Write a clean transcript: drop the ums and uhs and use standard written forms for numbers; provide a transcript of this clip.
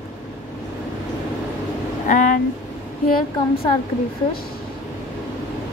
And here comes our crayfish.